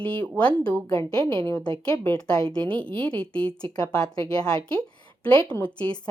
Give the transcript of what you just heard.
ಇಲ್ಲಿ 1 ಗಂಟೆ ನೆನೆಯುವುದಕ್ಕೆ ಬಿಡ್ತಾ ಇದ್ದೀನಿ. ಈ ರೀತಿ ಚಿಕ್ಕ ಪಾತ್ರೆಗೆ ಹಾಕಿ ಪ್ಲೇಟ್ ಮುಚ್ಚಿ.